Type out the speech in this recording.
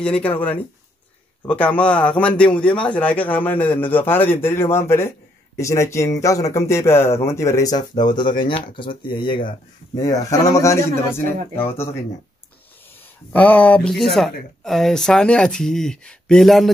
Jedhanii kana godhanii bakka amma akkaman deemu deemaa silaa akka kana mana na dura faana deemtanii lamaan fedhe isin achiin mucaa sun akkam ta'e komantii barreessaaf daawwattoota keenya akkasumatti eeyyee mee kana nama kaan isin dabarsine daawwattoota keenya. Bilqiisa, saanii ati beelaan.